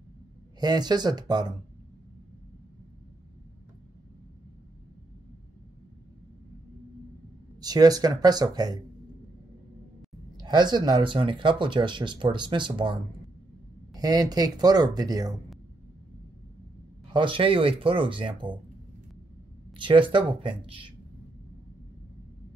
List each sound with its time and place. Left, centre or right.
0.6 s speech: centre
7.6 s speech: centre
10.3 s speech: centre
13.9 s speech: centre
17.1 s speech: right
19.8 s speech: right